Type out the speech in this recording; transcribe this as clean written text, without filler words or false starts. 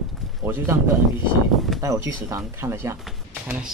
我就让个 NPC 带我去食堂看了下，看那。